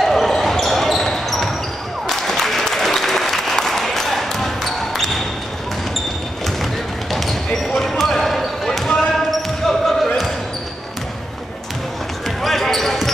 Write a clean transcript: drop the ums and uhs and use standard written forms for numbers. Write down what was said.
Hey, 41. 41. Go, go, Chris.